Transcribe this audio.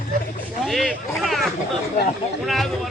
ஏய், மூணாவது.